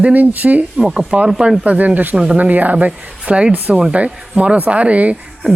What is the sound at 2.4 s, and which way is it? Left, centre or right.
Speech, right.